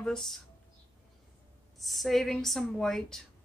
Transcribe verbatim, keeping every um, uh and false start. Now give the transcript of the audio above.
Saving some white.